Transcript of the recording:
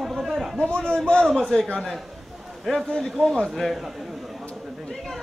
Μα μόνο η μάνα μας έκανε. Αυτό είναι δικό μας, ρε.